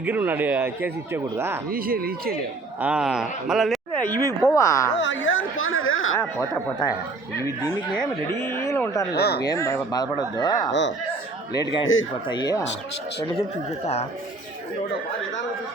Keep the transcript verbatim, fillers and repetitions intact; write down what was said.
దగ్గర ఉన్నాడు, చేసి ఇచ్చేయకూడదా? ఇచ్చేయలే ఇచ్చేయలే. ఆ, మళ్ళా లేదు, ఇవి పోవా? ఆ, పోతా పోతా. ఇవి దీనికి ఏం రెడీలో ఉంటారు, నువ్వేం భయ- బాధపడొద్దు. లేట్గా అయిపోతాయి. ఎట్లా చెప్తుంది చెత్త?